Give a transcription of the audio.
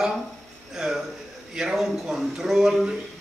Era un control.